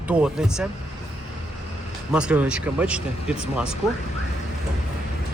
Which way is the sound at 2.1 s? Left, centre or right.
Centre.